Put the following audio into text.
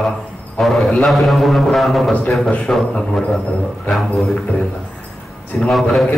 ಅವರ ಎಲ್ಲ ಫಿಲಮ್ಗಳನ್ನು ಕೂಡ ನಾನು first day first show ನಾನು ನೋಡಿರೋಂಥದ್ದು. ರ್ಯಾಂಬೋ, ವಿಕ್ಟ್ರಿ ಎಲ್ಲ ಸಿನಿಮಾ ಬರೋಕ್ಕೆ.